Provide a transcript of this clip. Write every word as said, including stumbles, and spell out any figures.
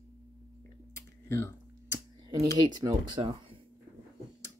Yeah. And he hates milk, so.